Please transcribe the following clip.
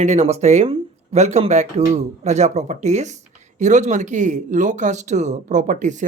అండి, నమస్తే. Welcome back to Raza Properties. ఈరోజు మనకి లో కాస్ట్ ప్రాపర్టీస్.